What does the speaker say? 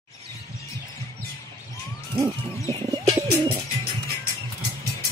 (no speech)